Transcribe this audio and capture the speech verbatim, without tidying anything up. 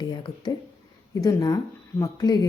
ಆಗುತ್ತೆ. ಇದನ್ನು ಮಕ್ಕಳಿಗೆ.